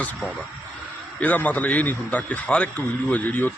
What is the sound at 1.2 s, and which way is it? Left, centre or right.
A man's voice, centre.